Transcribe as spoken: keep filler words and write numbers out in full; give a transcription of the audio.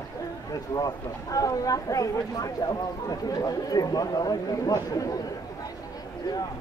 That's Rafa. Oh, Rafa, this is Macho. Hey, I like that. Macho.